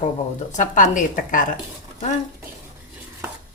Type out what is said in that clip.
ಹಾಕೋಬಹುದು, ಸಪ್ಪ ಅಂದು ಇಟ್ಟು ಖಾರ. ಹಾಂ.